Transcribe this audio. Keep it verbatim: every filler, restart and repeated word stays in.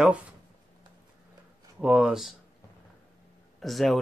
Was Zelda.